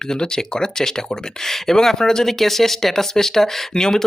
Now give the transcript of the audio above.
কিন্তু চেক করার চেষ্টা করবেন। এবং আপনারা যদি কেসের স্ট্যাটাস পেজটা নিয়মিত